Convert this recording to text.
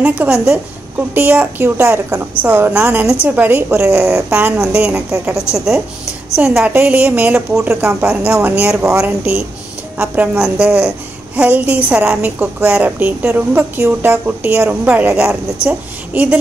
எனக்கு வந்து குட்டியாக க்யூட்டாக இருக்கணும். ஸோ நான் நினச்சபடி ஒரு பேன் வந்து எனக்கு கிடச்சிது. ஸோ இந்த அட்டையிலேயே மேலே போட்டிருக்கான் பாருங்கள், 1 இயர் வாரண்டி, அப்புறம் வந்து healthy ceramic cookware அப்படின்ட்டு ரொம்ப க்யூட்டாக குட்டியாக ரொம்ப அழகாக இருந்துச்சு. இதில்.